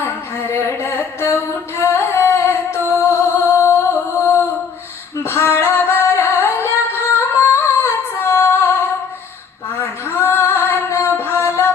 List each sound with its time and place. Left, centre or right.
0.0 s a sound: left
3.6 s music: left
5.2 s singing: left
9.8 s music: left